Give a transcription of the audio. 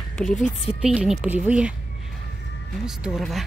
Полевые цветы или не полевые. Ну, здорово.